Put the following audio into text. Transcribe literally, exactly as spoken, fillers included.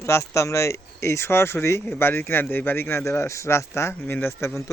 রাস্তা আমরা এই সরাসরি বাড়ির কিনার দিয়ে, বাড়ির কিনার দিয়ে রাস্তা, মেন রাস্তা পর্যন্ত।